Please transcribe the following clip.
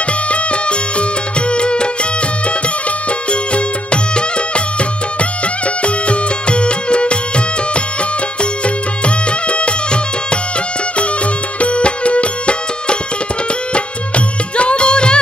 (no speech)